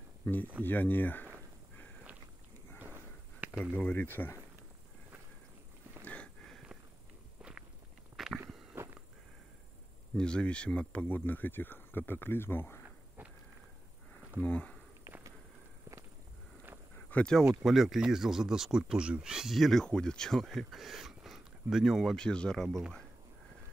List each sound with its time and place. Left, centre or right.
0.2 s speech: left
2.8 s sniff: right
3.7 s speech: centre
6.0 s a sound: centre
8.2 s a sound: centre
8.8 s a sound: right
10.1 s speech: centre; by 12.8 s left
14.4 s speech: centre
17.1 s speech: centre
17.6 s speech: centre
19.8 s speech: centre
22.1 s speech: centre